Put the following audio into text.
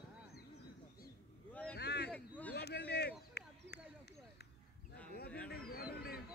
Fielding.